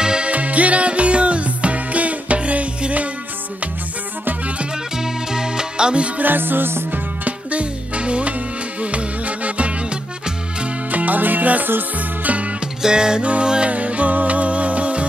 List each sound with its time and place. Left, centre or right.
0.0 s music: centre
0.3 s music: right
4.9 s music: centre
6.1 s music: right
7.2 s music: right
10.9 s music: right
12.8 s music: centre